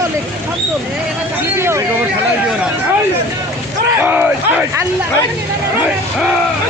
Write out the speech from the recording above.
ফেলাই দিও না। আল্লাহ।